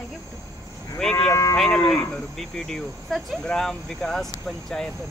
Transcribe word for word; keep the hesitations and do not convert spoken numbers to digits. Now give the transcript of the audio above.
Gift. वेगी अब final वेगी मेरे B P D O. सच्ची? ग्राम विकास पंचायत।